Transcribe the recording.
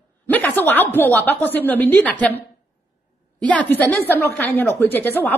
Meka sɛ wabɔn wɔ abakɔsɛm no, menni n'atɛm. Yɛ afi sɛ ne nsɛm no ɔkeka no nyɛ nɔkorɛ nti ɛkyɛ sɛ.